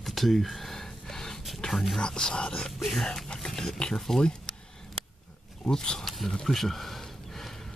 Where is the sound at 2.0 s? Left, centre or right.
Left.